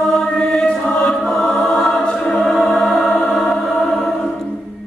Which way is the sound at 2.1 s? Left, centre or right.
Centre.